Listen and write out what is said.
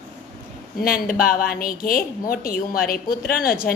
નંદબાવાને ઘેર મોટી ઉંમરે પુત્રનો જન્મ.